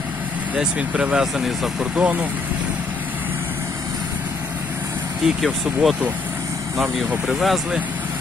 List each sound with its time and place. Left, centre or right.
0.5 s speech: centre
1.2 s speech: centre
5.2 s speech: centre
7.3 s speech: centre